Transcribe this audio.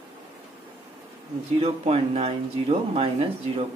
0.90 minus 0.